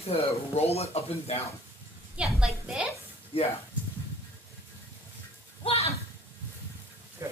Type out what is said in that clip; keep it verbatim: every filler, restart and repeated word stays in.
To roll it up and down. Yeah, like this? Yeah. Wow.